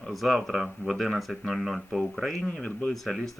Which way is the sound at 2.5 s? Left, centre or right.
Centre.